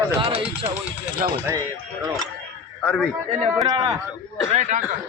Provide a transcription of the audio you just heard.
તારે ઈચ્છા હોય. અરવી. રાઈટ.